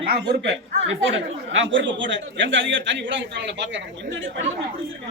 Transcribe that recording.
நான் பொறுப்பு, நீ போடு, நான் பொறுப்பு போடு. எந்த அதிகாரி தண்ணி விடாம விட்டாங்க பார்த்தேன்.